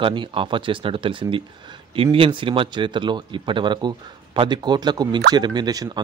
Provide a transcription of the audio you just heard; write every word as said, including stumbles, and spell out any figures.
Offer చేసినట్టు తెలిసింది. Indian cinema చరిత్రలో ఇప్పటి వరకు పది కోట్లకు మించి రెమ్యూనరేషన్.